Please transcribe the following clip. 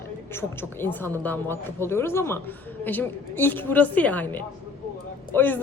Çok çok insanla daha muhatap oluyoruz ama şimdi ilk burası yani. O yüzden.